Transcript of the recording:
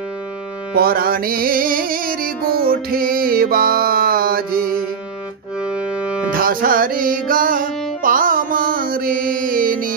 পরাণের গোঠে বাজে ধাসারে গা পামারে।